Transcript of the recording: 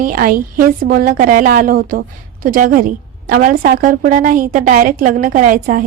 आई हेच बोलणं करायला आलो होतो तुझ्या घरी. आम्हाला साखरपुडा नाही तर डायरेक्ट लग्न करायचं आहे.